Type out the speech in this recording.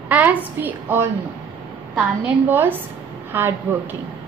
As we all know, Tanyen was hardworking.